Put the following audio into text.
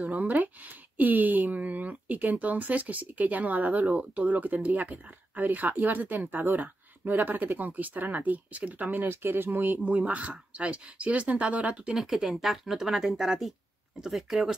Un hombre y que entonces que ella no ha dado todo lo que tendría que dar. A ver, hija, ibas de tentadora, no era para que te conquistaran a ti, es que tú también es que eres muy, muy maja, ¿sabes? Si eres tentadora, tú tienes que tentar, no te van a tentar a ti. Entonces creo que